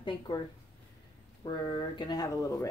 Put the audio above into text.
I think we're gonna have a little